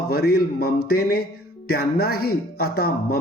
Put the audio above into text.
वरील ममतेने त्यांनाही आता.